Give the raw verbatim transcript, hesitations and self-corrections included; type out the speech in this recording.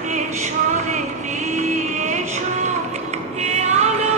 এসো দেবী এসো, এ আলো।